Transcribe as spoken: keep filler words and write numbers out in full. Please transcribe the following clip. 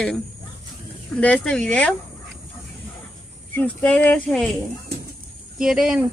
De este video. Si ustedes eh, quieren.